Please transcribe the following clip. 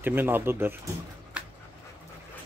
Kimin adıdır?